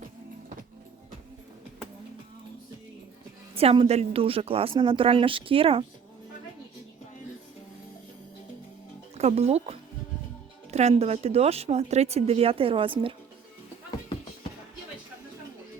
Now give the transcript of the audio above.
Ця модель дуже класна, натуральна шкіра. Каблук, трендова підошва, 39 розмір.